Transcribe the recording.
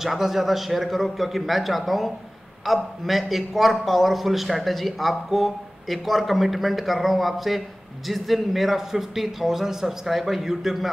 ज़्यादा से ज़्यादा शेयर करो, क्योंकि मैं चाहता हूँ अब मैं एक और पावरफुल स्ट्रैटेजी आपको एक और कमिटमेंट कर रहा हूँ आपसे, जिस दिन मेरा 50,000 सब्सक्राइबर यूट्यूब में।